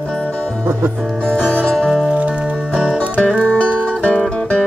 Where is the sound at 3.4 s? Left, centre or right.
Left.